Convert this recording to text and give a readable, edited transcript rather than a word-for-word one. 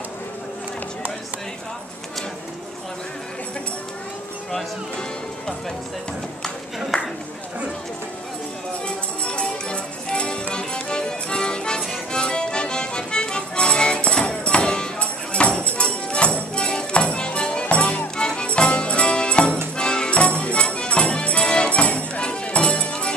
Right, that makes sense.